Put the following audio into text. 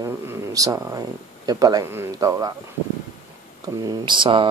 5 sin 105度啦。咁 sin。